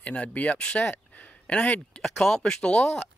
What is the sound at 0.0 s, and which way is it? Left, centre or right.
Speech, left.